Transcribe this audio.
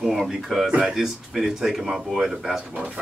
Because I just finished taking my boy to basketball.